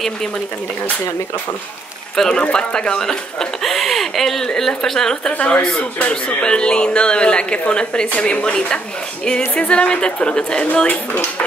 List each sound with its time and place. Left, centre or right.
2.1 s speech: centre
5.4 s speech: left